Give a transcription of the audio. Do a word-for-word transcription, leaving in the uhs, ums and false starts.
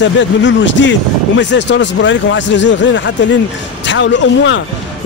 من الأول وجديد، وما يسالش نصبر عليكم عشر سنين اخرين حتى لين تحاولوا au moins.